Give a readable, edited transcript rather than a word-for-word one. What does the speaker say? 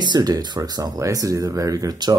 Acer did, for example. Acer did a very good job.